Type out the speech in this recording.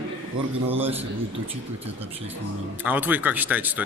Органы власти будут учитывать это общественное мнение. А вот вы как считаете, стоит?